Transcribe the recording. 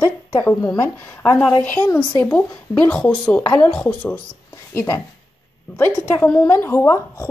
ضد تاع عموما رانا رايحين نصيبو بالخصوص، على الخصوص. إذا ضد تاع عموما هو.